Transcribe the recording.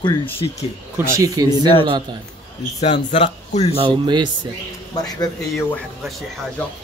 كلشي كاين. كلشي كاين، الزين و la taille. لسان زرق، كلشي. اللهم يسر. مرحبا باي واحد بغى شي حاجة.